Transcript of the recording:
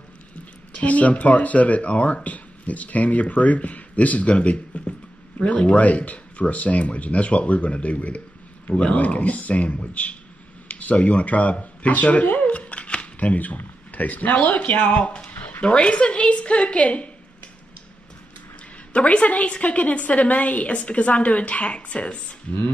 Tammy Some parts of it aren't. It's Tammy approved. This is going to be really great for a sandwich, and that's what we're going to do with it. We're going to make a sandwich. So you want to try a piece of it? I sure do. Tammy's going to taste it. Now look, y'all. The reason he's cooking instead of me is because I'm doing taxes.